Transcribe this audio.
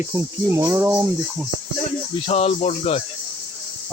দেখুন কি মনোরম, দেখুন বিশাল বটগাছ।